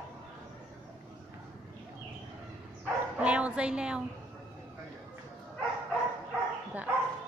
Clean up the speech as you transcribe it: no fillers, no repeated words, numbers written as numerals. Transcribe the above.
Leo, dây leo. Dạ.